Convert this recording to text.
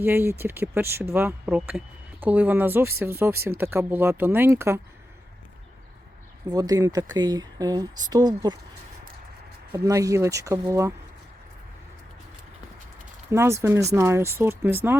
Я її тільки перші 2 роки. Коли вона зовсім зовсім така була тоненька, в один такий стовбур, одна гілочка була. Назви не знаю, сорт не знаю.